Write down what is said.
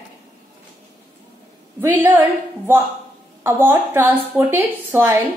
We learned about transported soil.